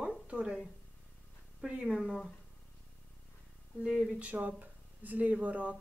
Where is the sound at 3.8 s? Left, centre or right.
Centre.